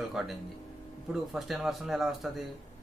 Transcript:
Card అయింది. ఇప్పుడు first ఇన్వర్షన్లో ఎలా వస్తుంది?